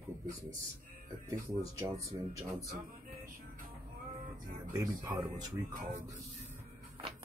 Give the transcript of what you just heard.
Business. I think it was Johnson & Johnson. The baby powder was recalled.